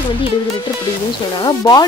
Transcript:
வந்து 20 லிட்டர் பிடிக்குதுன்னு சொல்கிறாங்க. பாடி.